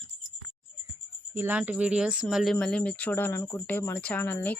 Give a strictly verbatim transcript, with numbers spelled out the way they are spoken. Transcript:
ఇలాంటి వీడియోస్ మళ్ళీ మళ్ళీ మీరు చూడాలనుకుంటే మన ఛానల్ని.